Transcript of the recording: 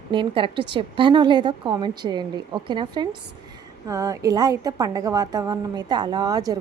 నేను కరెక్ట్ చెప్పానో లేదో కామెంట్ చేయండి, ఓకేనా ఫ్రెండ్స్? ఇలా అయితే పండగ వాతావరణం అయితే అలా జరుగుతుంది.